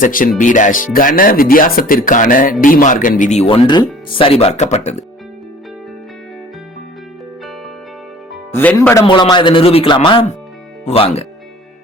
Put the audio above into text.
B dash கன வித்தியாசத்திற்கான De Morgan விதி 1 சரிபார்க்கப்பட்டது. வெண்படம் மூலமா இதை நிரூபிக்கலாமா? வாங்க.